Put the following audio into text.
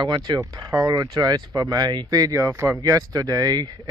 I want to apologize for my video from yesterday.